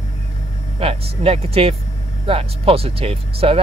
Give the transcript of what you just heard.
That's negative, that's positive. So